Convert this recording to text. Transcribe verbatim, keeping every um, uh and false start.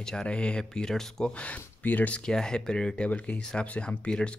जा रहे हैं पीरियड्स को। पीरियड्स क्या है, पीरियड टेबल के हिसाब से हम पीरियड्स।